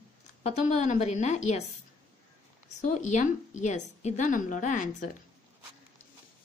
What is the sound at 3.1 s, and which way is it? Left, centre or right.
A woman's voice, left.